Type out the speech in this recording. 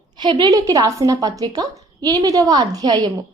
హెబ్రీయులకు రాసిన పత్రిక 8వ అధ్యాయము.